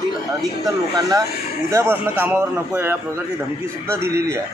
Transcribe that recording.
अधिकतर लोकांना उद्यापासून कामावर नको या प्रकारची धमकीसुद्धा दिलेली आहे.